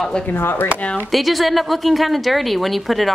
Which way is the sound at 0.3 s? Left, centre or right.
Left.